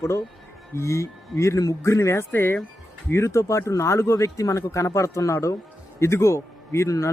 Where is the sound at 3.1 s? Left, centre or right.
Left.